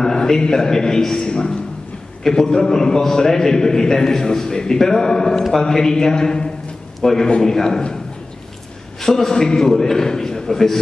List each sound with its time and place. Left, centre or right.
0.0 s a man's voice: centre
9.0 s a man's voice: centre